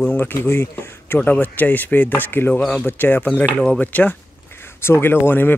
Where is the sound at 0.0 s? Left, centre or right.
Left.